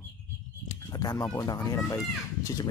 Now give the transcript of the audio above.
ទៅកាន់បងប្អូនទាំងគ្នាដើម្បីជាចំណេះ។